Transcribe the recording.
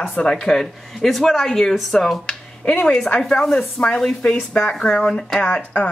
That I could. It's what I use. So anyways, I found this smiley face background at